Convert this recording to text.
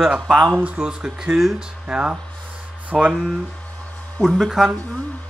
Erbarmungslos gekillt, ja, von Unbekannten.